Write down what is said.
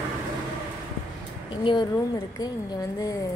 இங்கே ஒரு ரூம் இருக்குது. இங்கே வந்து.